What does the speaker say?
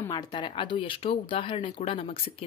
ಮಾಡ್ತಾರೆ. ಅದು ಎಷ್ಟೋ ಉದಾಹರಣೆ ಕೂಡ ನಮಗ್ ಸಿಕ್ಕಿದೆ.